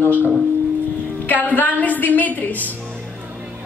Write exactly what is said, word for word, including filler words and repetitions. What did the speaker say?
Καρδάνης Δημήτρης.